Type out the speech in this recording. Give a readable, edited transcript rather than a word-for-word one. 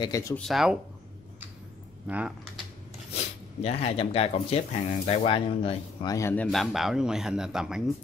Cây số 6. Đó. Giá 200k cộng ship hàng tay qua nha mọi người. Ngoại hình em đảm bảo với ngoại hình là tầm khoảng.